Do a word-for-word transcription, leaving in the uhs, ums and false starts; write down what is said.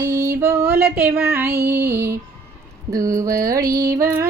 बोलते बाई, दुवळी.